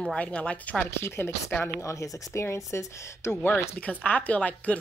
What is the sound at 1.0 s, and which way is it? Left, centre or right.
Speech, left.